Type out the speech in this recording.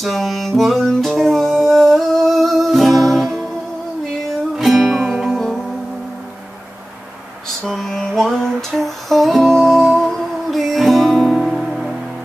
Someone to love you, someone to hold you.